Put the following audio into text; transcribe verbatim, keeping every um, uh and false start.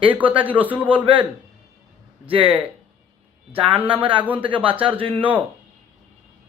এই কথা কি রসুল বলবেন যে জাহান্নামের আগুন থেকে বাঁচার জন্য?